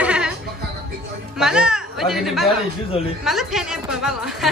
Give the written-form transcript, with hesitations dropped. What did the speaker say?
မၤလၢ မၤလၢ pineapple ဘၣ်လီၤ.